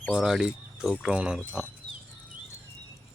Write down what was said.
போராடி தோற்கிறவனும் இருக்கான்.